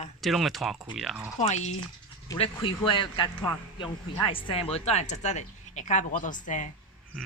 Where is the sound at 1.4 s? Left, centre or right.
Centre.